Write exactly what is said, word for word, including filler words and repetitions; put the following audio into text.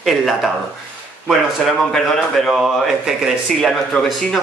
enlatado. Bueno, José Ramón, perdona, pero es que hay que decirle a nuestros vecinos.